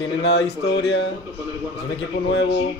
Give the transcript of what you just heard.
Tiene nada de historia, es un equipo nuevo.